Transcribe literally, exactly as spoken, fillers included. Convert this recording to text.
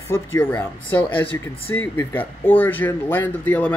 Flipped you around. So as you can see, we've got Origin, Land of the Elementals.